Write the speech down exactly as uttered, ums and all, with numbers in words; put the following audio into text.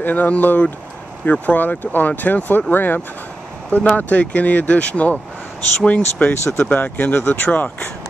And unload your product on a ten foot ramp, but not take any additional swing space at the back end of the truck.